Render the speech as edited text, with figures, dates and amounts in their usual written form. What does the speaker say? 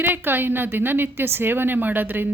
ಹೀರೆಕಾಯಿನ ದಿನನಿತ್ಯ ಸೇವನೆ ಮಾಡೋದ್ರಿಂದ.